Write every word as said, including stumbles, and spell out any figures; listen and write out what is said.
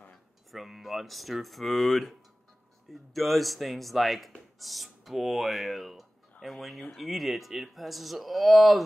From monster food. It does things like spoil. And when you eat it, it passes all.